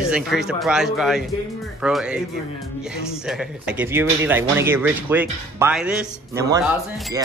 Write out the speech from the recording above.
Just increase the price value. Pro A Gamer. Yes, sir. Like if you really like want to get rich quick, buy this. And then one 1,000? Yeah.